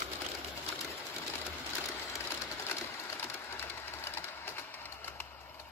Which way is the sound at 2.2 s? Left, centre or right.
Left.